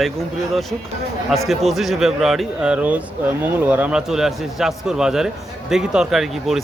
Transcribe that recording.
আলাইকুম প্রিয় দর্শক, আজকে 25শে ফেব্রুয়ারি রোজ মঙ্গলবার আমরা চলে আসছি চাঁচকৈড় বাজারে। দেখি তরকারি কি পরিস্থিতি।